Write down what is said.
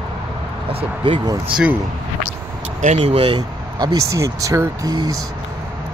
That's a big one too. Anyway, I be seeing turkeys.